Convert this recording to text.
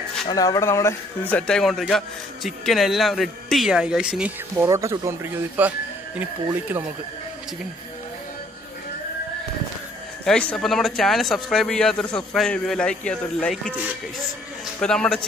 അതുകൊണ്ട് അവിടെ നമ്മുടെ ഇത് സെറ്റായിക്കൊണ്ടിരിക്കുക. ചിക്കൻ എല്ലാം റെഡിയായി ഗൈസ്. ഇനി പൊറോട്ട ചുട്ടുകൊണ്ടിരിക്കുന്നത്. ഇപ്പം ഇനി പൊളിക്ക് നമുക്ക് ചിക്കൻ ഗൈസ്. അപ്പോൾ നമ്മുടെ ചാനൽ സബ്സ്ക്രൈബ് ചെയ്യാത്തൊരു സബ്സ്ക്രൈബ് ചെയ്യുക, ലൈക്ക് ചെയ്യാത്തൊരു ലൈക്ക് ചെയ്യുക ഗൈസ്. ഇപ്പോൾ നമ്മുടെ